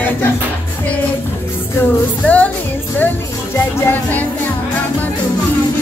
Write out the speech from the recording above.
Take it slow, slowly, slowly, jẹ́jẹ́.